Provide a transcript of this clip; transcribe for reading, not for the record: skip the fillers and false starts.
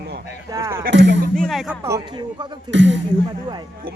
จ้านี่ไงเขาต่อคิวเขาก็ถือมือถือมาด้วย ผม